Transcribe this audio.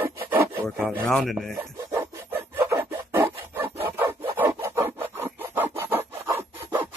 Work on rounding it.